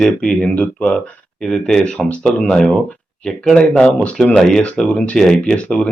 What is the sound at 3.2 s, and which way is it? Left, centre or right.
Speech, centre.